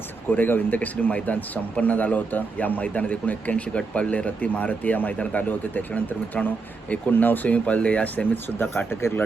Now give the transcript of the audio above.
कोरेगाव हिंदकेसरी मैदान संपन्न झालं होतं. या मैदानात एकूण 81 गट पडले. रती महारथी या मैदानात आले होते. त्याच्यानंतर मित्रांनो, एकूण 9 सेमी पडले. या सेमीतसुद्धा काटकेर.